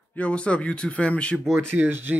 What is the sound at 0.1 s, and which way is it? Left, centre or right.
Speech, centre.